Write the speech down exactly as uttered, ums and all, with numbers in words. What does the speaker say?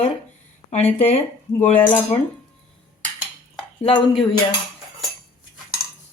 आणि ते गोळ्याला आपण लावून घेऊया.